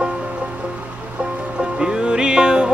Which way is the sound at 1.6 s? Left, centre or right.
Centre.